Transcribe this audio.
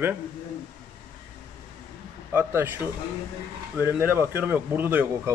Hatta şu bölümlere bakıyorum, yok, burada da yok o.